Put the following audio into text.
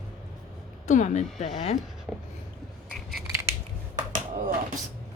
Tu mamy B. Ops.